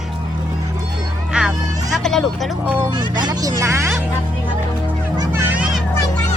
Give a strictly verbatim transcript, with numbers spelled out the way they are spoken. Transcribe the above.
อ่าเข้าไปแล้วลูกไปลูกอมไปให้น้าพินนะ